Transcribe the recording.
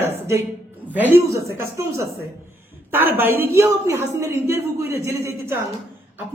যে ভ্যালিউজ আছে, কাস্টমস আছে, তার বাইরে গিয়েও আপনি হাসিনার ইন্টারভিউ করে জেলে যাইতে চান।